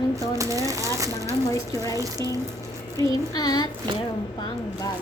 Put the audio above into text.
Toner at mga moisturizing cream at meron pang bag.